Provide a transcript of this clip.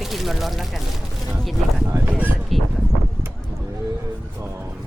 ไปกินบนรถแล้วกัน กินนี่ก่อนกินไอศกรีมก่อน หนึ่งสอง